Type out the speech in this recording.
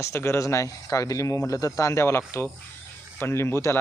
जास्त गरज नाही. कागदी लिंबू म्हटलं तर ताण द्यावा लागतो, पण लिंबू त्याला.